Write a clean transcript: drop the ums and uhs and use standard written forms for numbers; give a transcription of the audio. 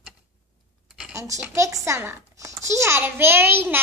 And she picked some up. She had a very nice